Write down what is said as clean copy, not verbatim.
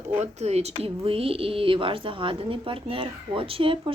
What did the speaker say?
От і ви, і ваш загаданий партнер хоче.